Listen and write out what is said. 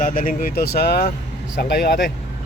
Dadalhin ko ito sa... Saan kayo, ate?